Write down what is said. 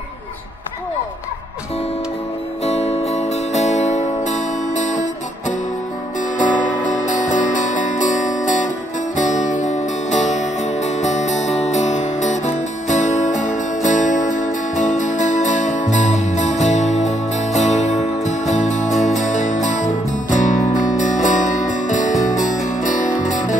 (no speech)